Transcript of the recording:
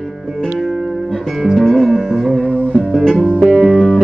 (no speech)